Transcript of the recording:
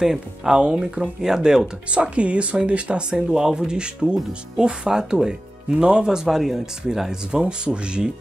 tempo, a Ômicron e a Delta. Só que isso ainda está sendo alvo de estudos. O fato é, novas variantes virais vão surgir.